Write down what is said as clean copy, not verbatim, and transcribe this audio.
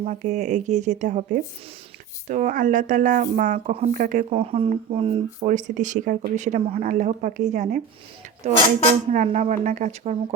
আমাকে এগিয়ে যেতে হবে। তো আল্লাহ তাআলা কখন কাকে কখন কোন পরিস্থিতির শিকার করবে সেটা মহান আল্লাহ পাকেই জানে। তো এই তো রান্না বান্না কাজকর্ম।